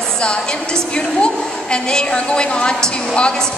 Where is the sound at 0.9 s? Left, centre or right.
Centre.